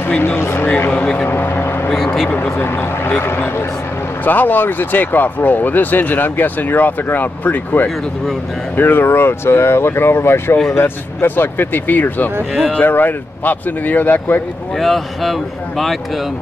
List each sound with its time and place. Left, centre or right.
0.2 s speech: left
0.9 s speech: centre
1.3 s vehicle: left
2.5 s speech: left
14.8 s speech: centre